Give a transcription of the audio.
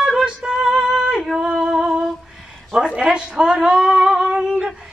Tája, az est harang.